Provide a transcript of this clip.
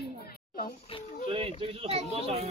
所以这个就是红豆杉。